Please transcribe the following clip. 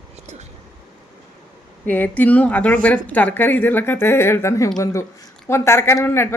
ಏ ತಿನ್ನು, ಅದ್ರೊಳಗೆ ಬೇರೆ ತರಕಾರಿ ಇದೆಲ್ಲ ಕತೆ ಹೇಳ್ತಾನೆ ಬಂದು. ಒಂದು ತರಕಾರಿ.